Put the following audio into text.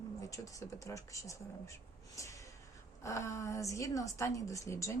відчути себе трошки щасливіше. Згідно останніх досліджень,